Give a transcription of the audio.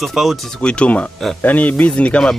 Tofauti sikuituma. Yaani busy ni kama.